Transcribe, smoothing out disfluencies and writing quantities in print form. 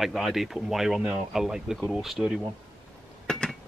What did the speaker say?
Like the idea of putting wire on there. I like the good old sturdy one.